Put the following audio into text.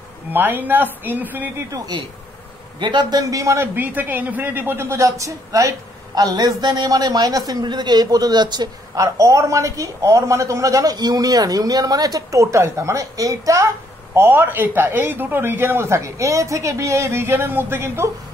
Minus infinity to a. Greater than b মানে B থেকে infinity পর্যন্ত যাচ্ছে, right? R less than এ মানে মাইনাস ইনফিনিটি থেকে এ পর্যন্ত যাচ্ছে। আর অর মানে কি? অর মানে তোমরা জানো ইউনিয়ন। ইউনিয়ন মানে হচ্ছে টোটালটা, মানে এইটা অর এটা, এই দুটো রিজনের মধ্যে থাকে। এ থেকে বি এই রিজনের মধ্যে কিন্তু।